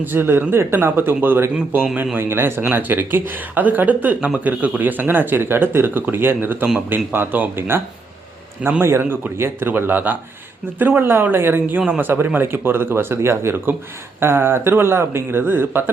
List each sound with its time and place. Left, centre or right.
0.0 s speech: right
8.8 s speech: right